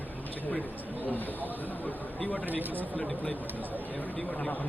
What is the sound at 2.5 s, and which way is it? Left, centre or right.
Speech, right.